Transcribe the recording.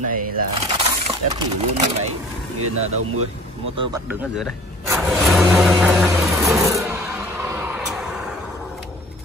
Này là test thử luôn máy nghiền là đầu 10, motor bắt đứng ở dưới đây.